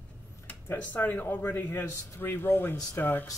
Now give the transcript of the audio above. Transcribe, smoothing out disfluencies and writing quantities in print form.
That siding already has three rolling stocks.